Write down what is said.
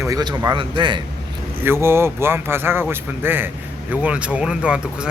뭐 이것저것 많은데 요거 무한파 사가고 싶은데 요거는 저 오는 동안 또 그.